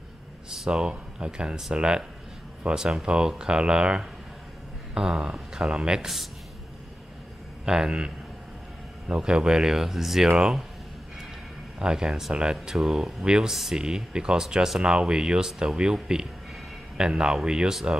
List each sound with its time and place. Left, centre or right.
0.7 s speech: centre
7.6 s speech: centre
9.1 s speech: centre
11.8 s speech: centre
13.2 s speech: centre